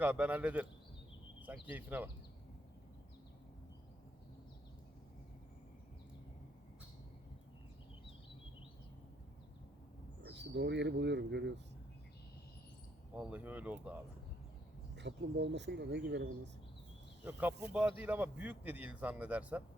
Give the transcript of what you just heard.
Abi, ben hallederim. Sen keyfine bak. İşte doğru yeri buluyorum, görüyorsun. Vallahi öyle oldu abi. Kaplumbağa olmasın da ne güzel olmasın. Yok, kaplumbağa değil ama büyük de değil zannedersem.